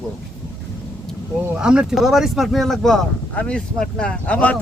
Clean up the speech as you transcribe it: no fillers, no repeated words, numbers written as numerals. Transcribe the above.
ও, আপনার ঠিক বাবার স্মার্ট মেয়ে লাগবা। আমি স্মার্ট না, আমার।